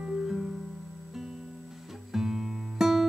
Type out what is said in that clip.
(no speech)